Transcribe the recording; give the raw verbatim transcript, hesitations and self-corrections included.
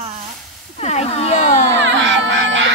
Ay, Dios.